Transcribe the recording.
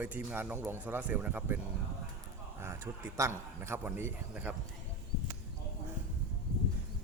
ทีมงานน้องหลวงโซลาร์เซลล์นะครับเป็น ชุดติดตั้งนะครับวันนี้นะครับ